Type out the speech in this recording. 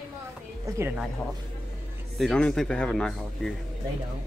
Let's get a Nighthawk. Dude, I don't even think they have a Nighthawk here. They don't.